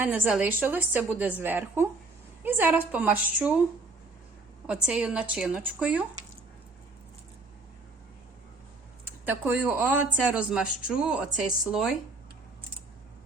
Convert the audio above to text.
У мене залишилось, це буде зверху. І зараз помащу оцею начиночкою. Такою, оце розмащу, оцей слой.